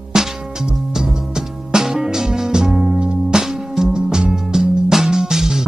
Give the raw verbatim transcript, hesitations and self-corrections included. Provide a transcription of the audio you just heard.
(no speech)